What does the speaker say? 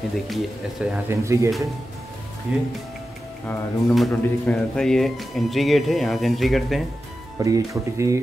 ये देखिए ऐसा यहाँ से एंट्री गेट है। ये room number 26 में आता था, ये एंट्री गेट है, यहाँ से एंट्री करते हैं। और ये छोटी सी।